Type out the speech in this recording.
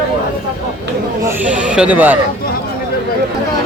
শনিবার।